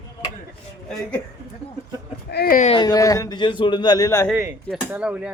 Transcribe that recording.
अशा पद्धतीने डिझेल सोडून झालेलं आहे. चेष्टा लावली.